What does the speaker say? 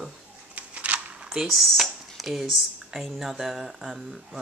This is another,